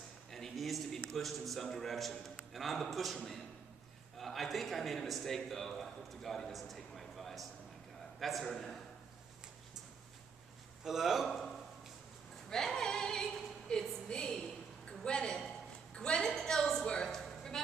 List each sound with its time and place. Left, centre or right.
0.3 s a man's voice: centre
10.8 s a man's voice: centre
11.2 s a man's voice: centre
12.4 s singing: centre
13.7 s a sound: centre